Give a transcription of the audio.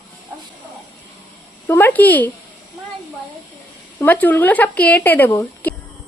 তোমার কি? তোমার চুলগুলো সব কেটে দেবো।